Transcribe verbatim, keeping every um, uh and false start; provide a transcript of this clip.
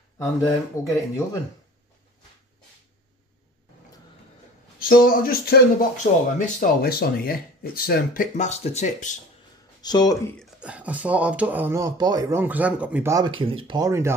And um, we'll get it in the oven. So I'll just turn the box over. I missed all this on here. It's um, Pitmaster Tips. So I thought I've done, oh no, I've bought it wrong because I haven't got my barbecue and it's pouring down.